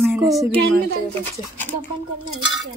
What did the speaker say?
महीने से बीमार थे बच्चे। दफन करना है।